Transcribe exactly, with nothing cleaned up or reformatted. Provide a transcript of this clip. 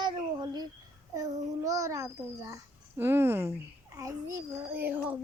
হলি হুলো রাতো যা। হুম। আজি।